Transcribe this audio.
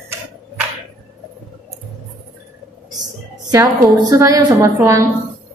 小狗吃饭用什么装？